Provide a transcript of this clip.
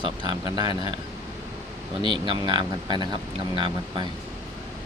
สอบถามกันได้นะฮะ ตัวนี้งามๆกันไปนะครับงามๆกันไป